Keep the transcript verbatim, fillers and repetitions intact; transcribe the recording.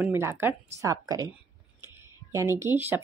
मिलाकर साफ करें। यानी कि सब।